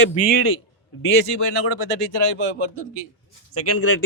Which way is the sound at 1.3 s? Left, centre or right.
Left.